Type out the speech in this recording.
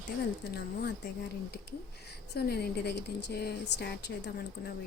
అయితే వెళ్తున్నాము అత్తయ్య గారింటికి. సో నేను ఇంటి దగ్గర నుంచే స్టార్ట్ చేద్దాం అనుకున్న.